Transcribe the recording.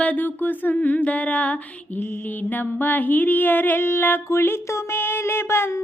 ಬದುಕು ಸುಂದರ. ಇಲ್ಲಿ ನಮ್ಮ ಹಿರಿಯರೆಲ್ಲ ಕುಳಿತು ಮೇಲೆ ಬಂದ.